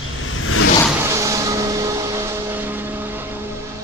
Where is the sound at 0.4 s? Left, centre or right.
Left.